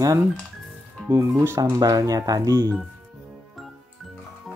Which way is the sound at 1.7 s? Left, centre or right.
Right.